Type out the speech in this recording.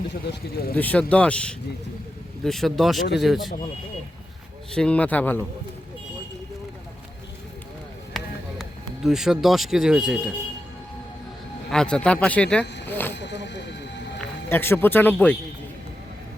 210 KG. 210। জি জি। 210 KG হয়েছে। শিং মাথা ভালো। 210 কেজি হয়েছে এটা। আচ্ছা, তার পাশে এটা 195।